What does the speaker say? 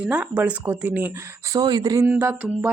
ಬಳಸ್ಕೋತೀನಿ. So ಇದರಿಂದ ತುಂಬ.